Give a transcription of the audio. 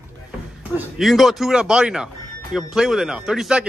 You can go to that body now. You can play with it now. 30 seconds.